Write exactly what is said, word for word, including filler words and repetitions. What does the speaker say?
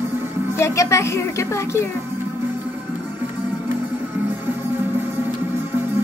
Yeah, get back here, get back here.